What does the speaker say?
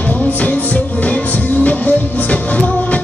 Slips over into a haze.